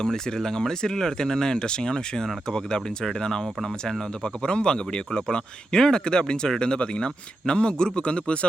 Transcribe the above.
மொழி சீரியல் தாங்க. மொழி சீரியல் அடுத்து என்னென்ன இன்ட்ரெஸ்டிங்கான விஷயம் நடக்க போகுது அப்படின்னு சொல்லிட்டு தான் நாம இப்போ நம்ம சேனலில் வந்து பார்க்க போகிறோம். வாங்க வீடியோக்குள்ளே போகலாம். என்ன நடக்குது அப்படின்னு சொல்லிட்டு வந்து பார்த்தீங்கன்னா, நம்ம குரூப்புக்கு வந்து புதுசாக